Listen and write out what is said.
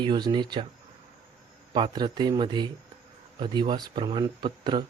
योजनेच्या पात्रतेमध्ये अधिवास प्रमाणपत्र.